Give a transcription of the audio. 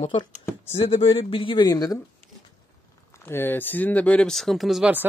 Motor. Size de böyle bir bilgi vereyim dedim. Sizin de böyle bir sıkıntınız varsa.